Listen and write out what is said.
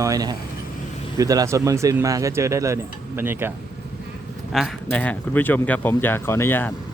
น้อยนะฮะ อยู่ตลาดสดเมืองสุรินทร์มาก็เจอได้เลยเนี่ยบรรยากาศ อ่ะนะฮะคุณผู้ชมครับผมจะขออนุญาต